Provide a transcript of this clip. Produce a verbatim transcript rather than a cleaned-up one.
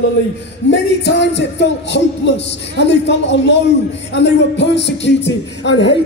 Many times it felt hopeless and they felt alone and they were persecuted and hated.